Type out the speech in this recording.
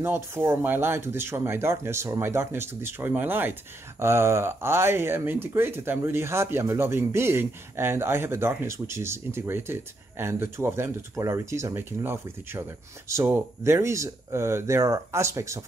Not for my light to destroy my darkness or my darkness to destroy my light. I am integrated. I'm really happy. I'm a loving being, and I have a darkness which is integrated. And the two of them, the two polarities, are making love with each other. So there are aspects of